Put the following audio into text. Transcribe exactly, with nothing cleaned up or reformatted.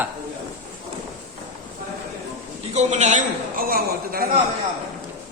ဒီကောင်မနိုင်ဘူးအောက်ကဟောတတန်း ခဏပဲရမယ်။